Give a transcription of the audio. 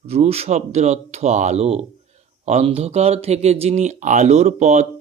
রু শব্দের অর্থ আলো। অন্ধকার থেকে যিনি আলোর পথ।